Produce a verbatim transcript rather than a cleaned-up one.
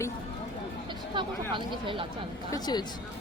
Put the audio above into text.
택시 타고서 가는 게 제일 낫지 않을까? 그치, 그치.